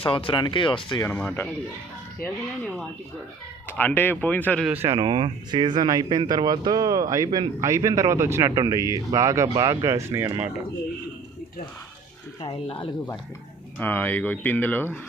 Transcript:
సంవత్సరానికి వస్తాయి అన్నమాట. సీజనే నేను వాటికి కూడా. అంటే పోయినసారి చూశాను, సీజన్ అయిపోయిన తర్వాత వచ్చినట్టుండయి, బాగా బాగా కాసినాయి అనమాట. ఇట్లా ఈ కాయలు నాలుగు పడతాయి. ఇగో ఈ పిందెలు.